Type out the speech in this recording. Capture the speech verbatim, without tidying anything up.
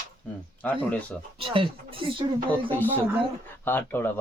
हम्म, आठवड्याचं. तीस रुपयाचा बाजार. आठवडा.